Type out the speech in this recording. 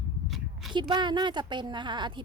คิดว่าน่าจะเป็นนะคะอาทิตย์